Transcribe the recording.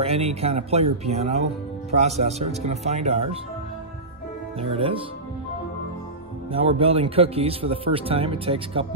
Any kind of player piano processor, it's going to find ours. There it is. Now we're building cookies for the first time. It takes a couple